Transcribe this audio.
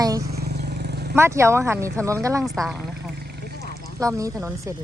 มาเที่ยวมาหันนี่ถนนกำลังสร้างนะคะ รอบนี้ถนนเสร็จ